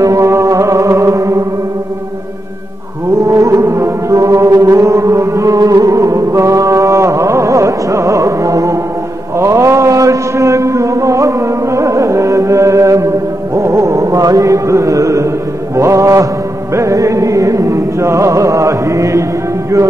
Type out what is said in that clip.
Var. Kurtulurdu daha çabuk aşıklar merem olaydı. Vah benim cahil.